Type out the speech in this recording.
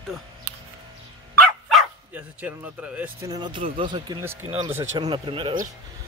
Ya se echaron otra vez. Tienen otros dos aquí en la esquina donde se echaron la primera vez.